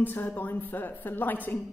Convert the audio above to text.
Turbine for lighting.